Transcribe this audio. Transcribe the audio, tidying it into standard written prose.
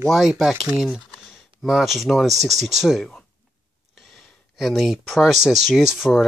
Way back in March of 1962. And the process used for it